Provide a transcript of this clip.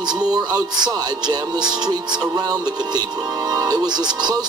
More outside jammed the streets around the cathedral. It was as close